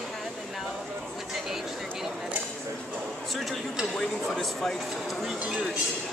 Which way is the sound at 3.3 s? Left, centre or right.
Centre.